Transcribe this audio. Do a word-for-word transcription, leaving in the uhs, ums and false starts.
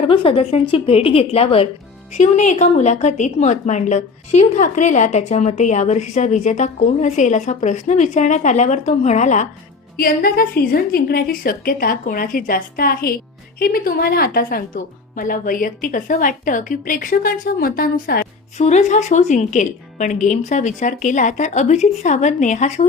सर्व सदस्यांची भेट घेतल्यावर शिवने एका मुलाखतीत मत मांडलं. शिव ठाकरेला त्याच्या मते यावर्षीचा विजेता कोण असेल असा प्रश्न विचारण्यात आल्यावर तो म्हणाला, यंदाचा सीझन जिंकण्याची शक्यता कोणाची जास्त आहे हे मी तुम्हाला आता सांगतो. मला वैयक्तिक असं वाटतं की प्रेक्षकांच्या मतानुसार सूरज हा शो जिंकेल, पण गेमचा विचार केला तर अभिजित सावंतने हा शो.